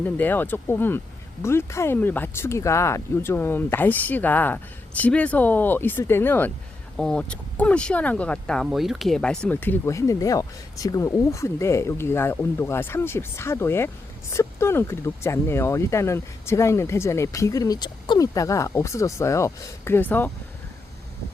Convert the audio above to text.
있는데요. 조금 물타임을 맞추기가 요즘 날씨가 집에서 있을 때는 조금은 시원한 것 같다 뭐 이렇게 말씀을 드리고 했는데요. 지금 오후인데 여기가 온도가 34도에 습도는 그리 높지 않네요. 일단은 제가 있는 대전에 비구름이 조금 있다가 없어졌어요. 그래서.